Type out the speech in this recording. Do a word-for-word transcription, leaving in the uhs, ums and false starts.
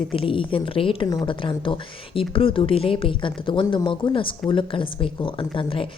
ರೀತಿಲಿ ಈಗಿನ ರೇಟ್ ನೋಡಿದ್ರಂತೂ ಇಬ್ಬರು ದುಡಿಲೇಬೇಕಂತದ್ದು. ಒಂದು ಮಗುನ ಸ್ಕೂಲಿಗೆ ಕಳಿಸ್ಬೇಕು ಅಂತಂದರೆ.